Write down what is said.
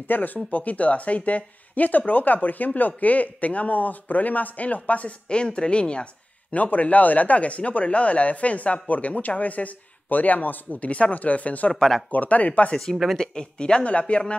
Meterles un poquito de aceite y esto provoca, por ejemplo, que tengamos problemas en los pases entre líneas, no por el lado del ataque, sino por el lado de la defensa, porque muchas veces podríamos utilizar nuestro defensor para cortar el pase simplemente estirando la pierna.